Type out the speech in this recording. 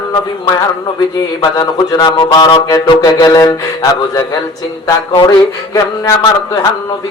নবী, মায়ার নবীজি বাজান হুজরা মোবারকে ঢুকে গেলেন। আবু জাহেল চিন্তা করে কেমনে আমার দয়াল নবী।